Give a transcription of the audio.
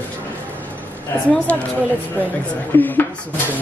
It smells like toilet spray. Exactly.